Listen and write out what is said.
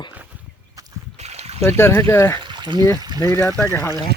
તો અત્યારે છે કે અમે નહીં રહ્યા હતા કે હવે.